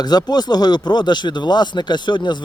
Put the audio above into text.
За послугою продаж від власника сьогодні.